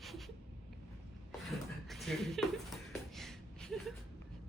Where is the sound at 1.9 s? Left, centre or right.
Centre.